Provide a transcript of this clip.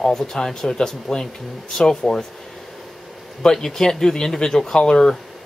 all the time so it doesn't blink and so forth. But you can't do the individual color.